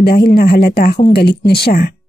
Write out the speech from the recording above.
Dahil nahalata akong galit na siya.